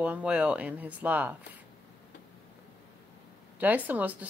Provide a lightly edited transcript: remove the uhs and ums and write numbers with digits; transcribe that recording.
Going well in his life. Jason was